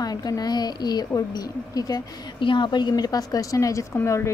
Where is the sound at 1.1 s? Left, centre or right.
Left.